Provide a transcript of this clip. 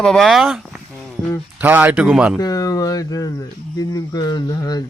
বাবা, খা, একটু ঘুমান।